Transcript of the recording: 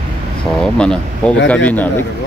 Xo'p, mana polukabinalik.